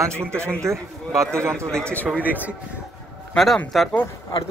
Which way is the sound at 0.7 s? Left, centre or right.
Right.